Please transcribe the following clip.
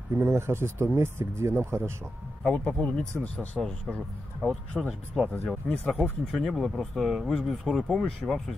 Именно нахожусь в том месте, где нам хорошо. А вот по поводу медицины сейчас сразу скажу. А вот что значит бесплатно сделать? Ни страховки, ничего не было, просто вызвали скорую помощь, и вам все.